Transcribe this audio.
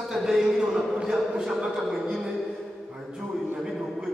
Saturday ingine unakuja ushapata mwingine juu, inabidi ukue.